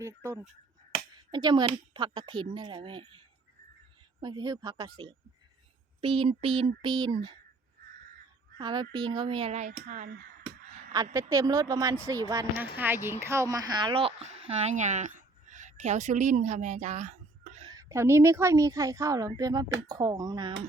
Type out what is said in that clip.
เป็นต้น มันจะเหมือนผักกระถินนั่นแหละแม่ มันคือผักกระเฉด ปีนปีนปีน หามาปีนก็มีอะไรทาน อัดไปเต็มรถประมาณ4 วันนะคะ หญิงเข้ามาหาเลาะหาหยา แถวสุรินทร์ค่ะแม่จ๋า แถวนี้ไม่ค่อยมีใครเข้าหรอกเป็นว่าเป็นคลองน้ำ